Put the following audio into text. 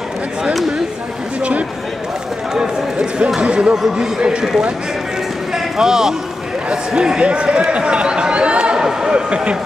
That's it, man. Pretty cheap. That's Vin Diesel, no Vin Diesel for Triple X. Oh, that's Vin Diesel.